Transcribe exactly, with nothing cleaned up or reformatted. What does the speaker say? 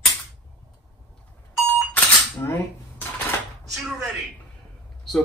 All right. Shooter ready. So.